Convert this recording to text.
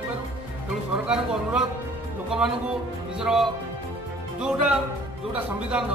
ତେଣୁ ସରକାରଙ୍କୁ ଅନୁରୋଧ, ଲୋକମାନଙ୍କୁ ନିଜର ଯୋଉଟା ସମ୍ବିଧାନ।